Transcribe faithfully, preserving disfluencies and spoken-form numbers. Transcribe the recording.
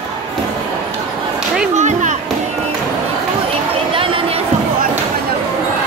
Try mo na. Ida na niya sa kuan.